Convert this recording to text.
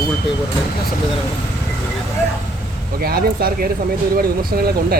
Google പേ പോലുള്ള എല്ലാ സംവിധാനങ്ങളും ഉപയോഗിക്കുന്നുണ്ട്. ഓക്കെ, ആദ്യം സാർ കയറിയ സമയത്ത് ഒരുപാട് വിമർശനങ്ങളൊക്കെ ഉണ്ടായിരുന്നു.